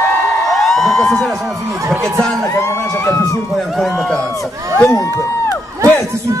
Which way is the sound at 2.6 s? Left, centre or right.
Left.